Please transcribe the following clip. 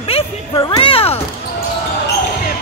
Biscuit for real.